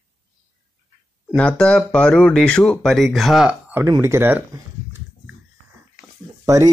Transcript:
நத பருடிஷு பரிகா அப்படின்னு முடிக்கிறார்.